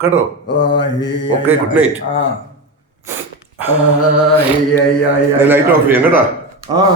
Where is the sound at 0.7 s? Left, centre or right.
Centre.